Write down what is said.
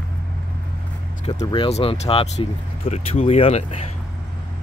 It's got the rails on top so you can put a tule on it.